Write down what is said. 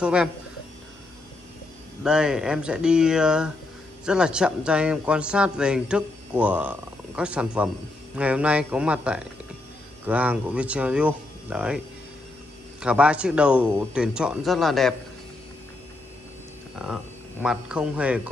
Shop em. Đây em sẽ đi rất là chậm cho anh em quan sát về hình thức của các sản phẩm ngày hôm nay có mặt tại cửa hàng của Viettel Audio. Đấy, cả ba chiếc đầu tuyển chọn rất là đẹp. Đó, mặt không hề.